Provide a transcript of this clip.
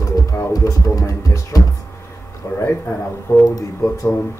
So I'll just call mine extract. All right, and I'll call the bottom.